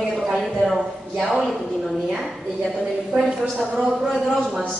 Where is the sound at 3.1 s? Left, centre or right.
Right.